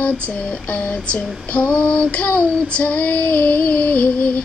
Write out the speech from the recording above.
เธออาจจะพอเข้าใจ